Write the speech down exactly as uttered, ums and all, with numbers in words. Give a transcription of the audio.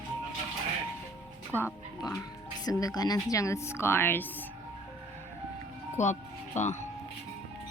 Gwapa. Sagdagan na siyang scars. Gwapa.